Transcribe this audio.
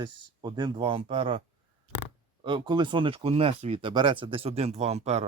Десь 1-2 ампера. Коли сонечко не світе, береться десь 1-2 ампера.